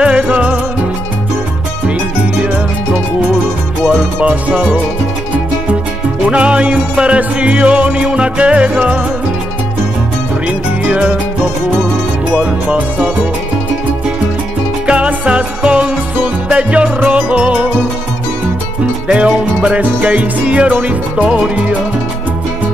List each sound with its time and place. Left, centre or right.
0.0 s music: centre
3.9 s music: right
6.2 s music: right
10.4 s music: right
12.4 s music: right
14.9 s music: centre
19.0 s music: right